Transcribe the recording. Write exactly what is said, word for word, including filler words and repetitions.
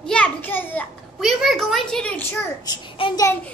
Yeah, because we were going to the church, and then.